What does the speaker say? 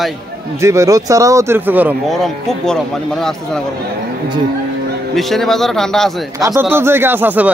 জি ভাই, রোদ ছাড়াও অতিরিক্ত গরম। গরম, খুব গরম, মানে মানুষ আসতেছে না গরম। জি, মিশানি বাজারে ঠান্ডা আছে। আপনার তো যে গাছ আছে ভাই।